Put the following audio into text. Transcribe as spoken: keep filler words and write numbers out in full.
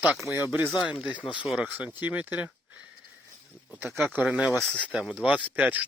Так, ми обрізаємо десь на сорок сантиметрів. Отака коренева система. двадцять п'ять.